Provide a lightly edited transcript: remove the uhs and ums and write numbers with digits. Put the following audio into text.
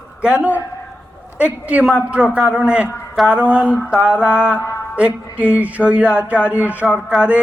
কেন? একটি মাত্র কারণে, কারণ তারা একটি স্বৈরাচারী সরকারের।